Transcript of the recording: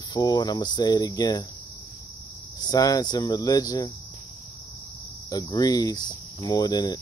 Before, and I'm gonna say it again. Science and religion agrees more than it.